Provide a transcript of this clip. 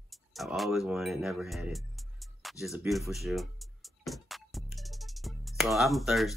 I've always wanted it, never had it. It's just a beautiful shoe. So I'm thirsty.